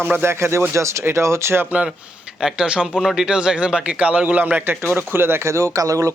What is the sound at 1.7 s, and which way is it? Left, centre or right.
A man's voice, centre.